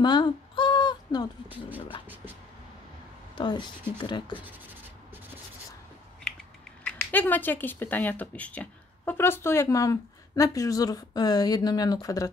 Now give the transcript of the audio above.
Ma. O, no dobra. To jest Y. Jak macie jakieś pytania, to piszcie. Po prostu jak mam, napisz wzór jednomianu kwadratowego.